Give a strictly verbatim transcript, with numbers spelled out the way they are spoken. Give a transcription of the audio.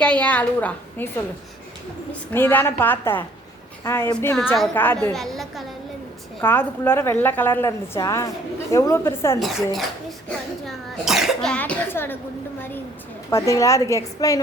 ஏன் அழுவுறா? நீ சொல்லு. நீ தானே பார்த்த. ஆ, எப்படி இருந்துச்சு அவ காது? வெள்ளை கலர்ல இருந்துச்சு. காதுக்குள்ளார வெள்ளை கலரில் இருந்துச்சா? எவ்வளோ பெருசாக இருந்துச்சு? மிஸ், கொஞ்சம் கேட்டஸோட குண்டு மாதிரி இருந்துச்சு. பார்த்தீங்களா? அதுக்கு எக்ஸ்பிளைன்.